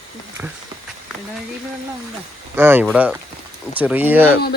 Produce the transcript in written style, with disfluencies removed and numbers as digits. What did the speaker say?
ഇടവഴിയിൽ വെള്ളം ഉണ്ടോ? ആ, ഇവിടെ ചെറിയ.